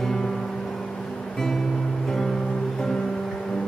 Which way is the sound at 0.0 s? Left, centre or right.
Centre.